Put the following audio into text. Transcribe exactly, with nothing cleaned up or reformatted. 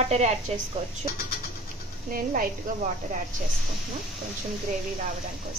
Water add చేసుకోవచ్చు. నేను లైట్గా వాటర్ యాడ్ చేసుకుంటున్నాను కొంచెం గ్రేవీ రావడానికి కోసం.